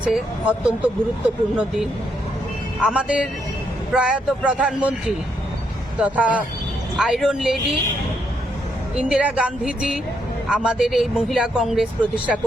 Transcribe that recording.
অত্যন্ত গুরুত্বপূর্ণ দিন। আমাদের প্রয়াত প্রধানমন্ত্রী তথা আয়রন লেডি ইন্দিরা গান্ধীজি আমাদের এই মহিলা কংগ্রেস প্রতিষ্ঠা।